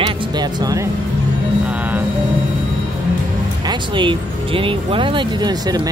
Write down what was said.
Max bets on it. Actually, Jenny, what I like to do instead of